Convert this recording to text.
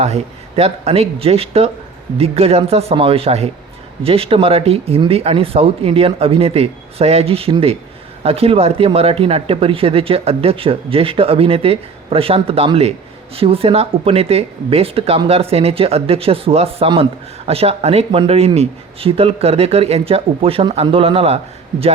आहे. त्यात अनेक ज्येष्ठ दिग्गजांचा समावेश आहे. ज्येष्ठ मराठी, हिंदी आणि साऊथ इंडियन अभिनेते सयाजी शिंदे, अखिल भारतीय मराठी नाट्य परिषदेचे अध्यक्ष ज्येष्ठ अभिनेते प्रशांत दामले, शिवसेना उपनेते बेस्ट कामगार सेनेचे अध्यक्ष सुहास सामंत अशा अनेक मंडळींनी शीतल कर्देकर यांच्या उपोषण आंदोलनाला.